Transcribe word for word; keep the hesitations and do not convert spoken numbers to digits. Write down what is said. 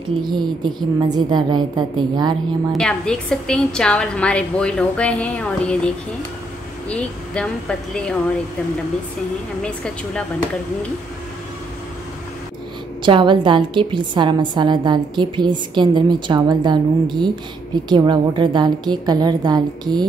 लिए। ये देखिए मज़ेदार रायता तैयार है हमारा। आप देख सकते हैं चावल हमारे बॉईल हो गए हैं और ये देखें एकदम पतले और एकदम लंबे से हैं। अब मैं इसका चूल्हा बंद कर दूँगी। चावल डाल के फिर सारा मसाला डाल के फिर इसके अंदर मैं चावल डालूँगी, फिर केवड़ा वाटर डाल के, कलर डाल के।